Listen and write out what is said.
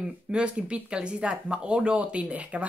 Myöskin pitkälle sitä, että mä odotin ehkä vähän.